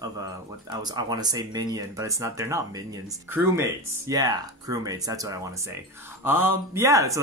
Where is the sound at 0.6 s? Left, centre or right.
Centre.